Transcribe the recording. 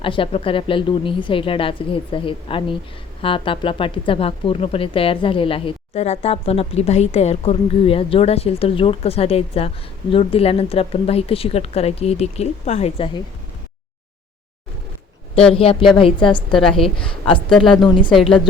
अशा प्रकारे आपल्याला दोन्हीही साईडला डाच घ्यायचा आहे आणि हा आता आपला पाठीचा भाग पूर्णपणे तयार झालेला आहे. तर आता आपण आपली बाही तयार करून घेऊया. जोड असेल तर जोड कसा द्यायचा, जोड दिल्यानंतर आपण बाही कशी कट करायची हे देखील पाहायचं आहे. तर हे आपल्या बाहीचं अस्तर आहे. अस्तरला दोन्ही साईडला.